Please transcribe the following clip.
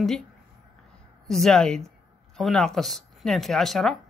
عندي زايد أو ناقص 2 في 10.